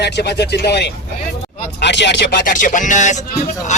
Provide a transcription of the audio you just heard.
805 Chintamani. 800, 805, 850.